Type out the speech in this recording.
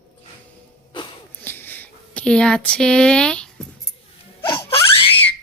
কে আছে?